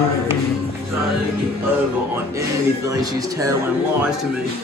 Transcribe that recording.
Trying to get over on anything, she's telling lies to me.